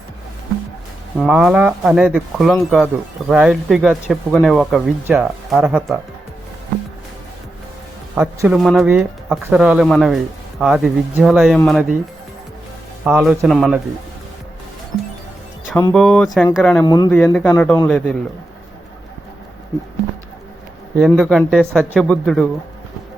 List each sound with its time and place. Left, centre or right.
1.1 s speech: centre
8.1 s speech: centre
13.1 s speech: centre
15.8 s speech: centre
16.8 s speech: centre
21.1 s speech: centre